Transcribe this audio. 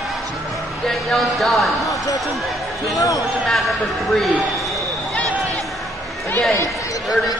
Danielle Dunn. Please report to mat number 3. Again, third and